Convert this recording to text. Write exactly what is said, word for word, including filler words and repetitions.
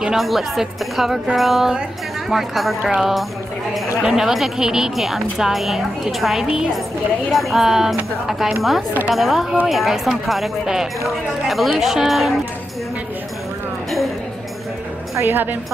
Y unos lipsticks de CoverGirl, more CoverGirl. Los nuevos de Katie, que I'm dying to try these. Um, acá hay más, acá debajo, y acá hay some products de Evolution. Are you having fun?